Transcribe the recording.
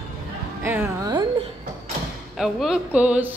And I will close.